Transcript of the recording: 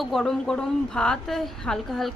গরম গরম ভাত, হালকা হালকা।